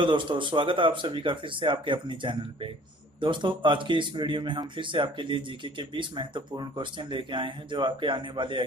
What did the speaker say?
दोस्तों, स्वागत है आप सभी का फिर से आपके अपने चैनल पे। दोस्तों, आज की इस वीडियो में हम फिर से आपके लिए जीके के 20 महत्वपूर्ण क्वेश्चन लेके आए हैं जो आपके आने वाले।